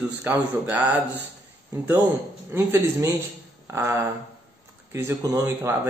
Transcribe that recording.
Carros jogados. Então, infelizmente, a crise econômica lá vai